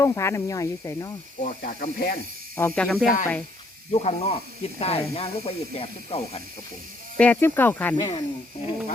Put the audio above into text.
ลงผาน้ำย่อยอยู่ไสเนาะ ออกจากกำแพง ออกจากกำแพงไป อยู่ข้างนอกคิดซ้ายย่างลงไปอีกแบบ19ขันครับผม 89ขัน แม่น